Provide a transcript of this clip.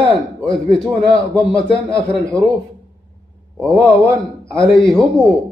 ويثبتون ضمة آخر الحروف وواوا عليهم.